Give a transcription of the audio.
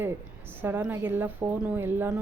ಸಡನ್ನಾಗೆಲ್ಲ phone ಎಲ್ಲನೂ.